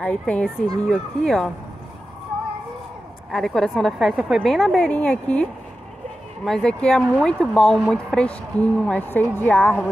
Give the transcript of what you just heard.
Aí tem esse rio aqui, ó. A decoração da festa foi bem na beirinha aqui. Mas aqui é muito bom, muito fresquinho, é cheio de árvore.